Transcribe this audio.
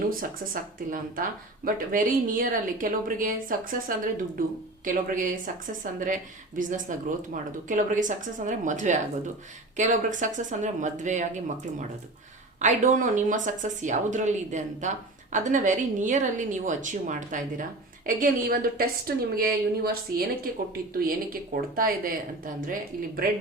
Success ಆಗ್ತಿಲ್ಲ ಅಂತ. But very ನಿಯರಲ್ಲಿ ಕೆಲವೊಬ್ಬರಿಗೆ ಸಕ್ಸಸ್ ಅಂದರೆ ದುಡ್ಡು, ಕೆಲವೊಬ್ಬರಿಗೆ ಸಕ್ಸಸ್ ಅಂದರೆ ಬಿಸ್ನೆಸ್ನ ಗ್ರೋತ್ ಮಾಡೋದು, ಕೆಲವೊಬ್ಬರಿಗೆ ಸಕ್ಸಸ್ ಅಂದರೆ ಮದುವೆ ಆಗೋದು, ಕೆಲವೊಬ್ರಿಗೆ ಸಕ್ಸಸ್ ಅಂದರೆ ಮದುವೆ ಆಗಿ ಮಕ್ಕಳು ಮಾಡೋದು. I don't know ನಿಮ್ಮ ಸಕ್ಸಸ್ ಯಾವುದ್ರಲ್ಲಿ ಇದೆ ಅಂತ. ಅದನ್ನು ವೆರಿ ನಿಯರಲ್ಲಿ ನೀವು ಅಚೀವ್ ಮಾಡ್ತಾ ಇದ್ದೀರಾ. ಅಗೇನ್ ಈ ಒಂದು ಟೆಸ್ಟ್ ನಿಮಗೆ ಯೂನಿವರ್ಸ್ ಏನಕ್ಕೆ ಕೊಟ್ಟಿತ್ತು, ಏನಕ್ಕೆ ಕೊಡ್ತಾ ಇದೆ ಅಂತ ಅಂದರೆ, ಇಲ್ಲಿ ಬ್ರೆಡ್.